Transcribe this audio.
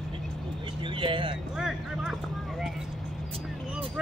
Ít chữ về hả?